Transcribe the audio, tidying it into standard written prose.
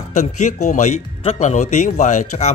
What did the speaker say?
tinh khiết của Mỹ, rất là nổi tiếng về chất âm.